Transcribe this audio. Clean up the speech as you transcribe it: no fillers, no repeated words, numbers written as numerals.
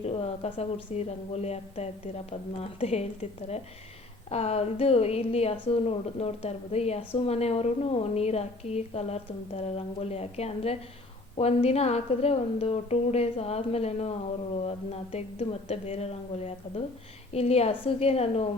ಕಸ ಗುಡಿಸಿ ರಂಗೋಲಿ ಹಾಕ್ತಾ ಇರ್ತೀರ ಪದ್ಮ ಅಂತ ಹೇಳ್ತಿರ್ತಾರೆ. ಇದು ಇಲ್ಲಿ ಹಸು ನೋಡ್ತಾ ಇರ್ಬೋದು. ಈ ಹಸು ಮನೆಯವರು ನೀರು ಹಾಕಿ ಕಲರ್ ತುಂಬ್ತಾರೆ ರಂಗೋಲಿ ಹಾಕಿ. ಅಂದರೆ ಒಂದಿನ ಹಾಕಿದ್ರೆ ಒಂದು 2 ಡೇಸ್ ಆದಮೇಲೇನೋ ಅವರು ಅದನ್ನ ತೆಗೆದು ಮತ್ತೆ ಬೇರೆ ರಂಗೋಲಿ ಹಾಕೋದು. ಇಲ್ಲಿ ಹಸುಗೆ ನಾನು.